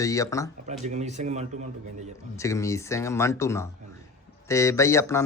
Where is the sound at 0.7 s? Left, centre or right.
Right.